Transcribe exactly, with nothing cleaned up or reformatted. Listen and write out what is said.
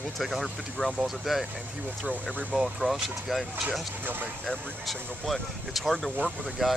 We'll take a hundred fifty ground balls a day, and he will throw every ball across, hit the guy in the chest, and he'll make every single play. It's hard to work with a guy.